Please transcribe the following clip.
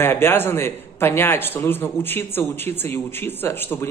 Мы обязаны понять, что нужно учиться, учиться и учиться, чтобы